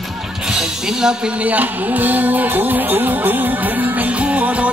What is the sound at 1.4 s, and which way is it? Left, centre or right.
Music, right.